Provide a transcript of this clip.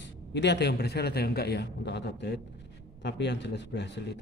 Ini ada yang berhasil, ada yang enggak ya untuk auto update. Tapi yang jelas berhasil itu.